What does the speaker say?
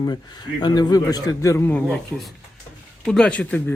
А не, вибачте, дерьмом якийсь. Удачі тобі.